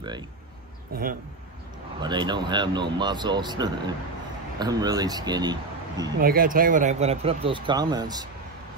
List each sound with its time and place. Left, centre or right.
0.9 s speech: right
2.0 s speech: centre
6.2 s speech: right